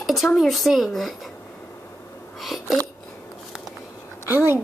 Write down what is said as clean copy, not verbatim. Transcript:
And tell me you're seeing that. I like.